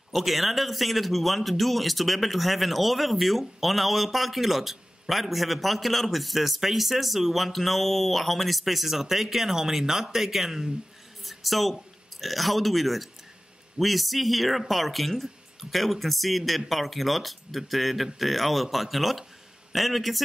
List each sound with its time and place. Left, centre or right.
0.1 s a man's voice: centre